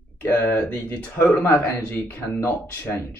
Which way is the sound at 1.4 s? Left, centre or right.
Left.